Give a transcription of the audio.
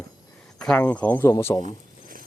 คลังของส่วนผสม